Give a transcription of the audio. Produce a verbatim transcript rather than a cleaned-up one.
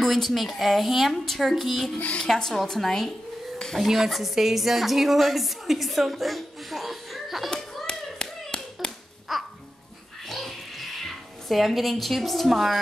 Going to make a ham turkey casserole tonight. He wants to say something. Do you want to say something? Say I'm getting tubes tomorrow.